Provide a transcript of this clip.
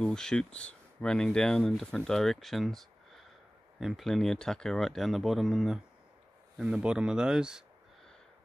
Shoots running down in different directions, and plenty of tucker right down the bottom in the bottom of those.